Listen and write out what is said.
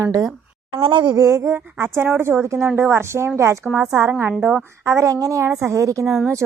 അങ്ങനെ വിവേക് അച്ഛനോട് ചോദിക്കുന്നുണ്ട്, വർഷയും രാജ്കുമാർ സാറും കണ്ടോ, അവരെങ്ങനെയാണ് സഹകരിക്കുന്നതെന്ന്.